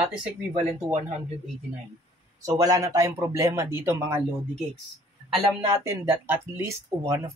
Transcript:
That is equivalent to 189. So wala na tayong problema dito, mga Lodi Cakes. Alam natin that at least one of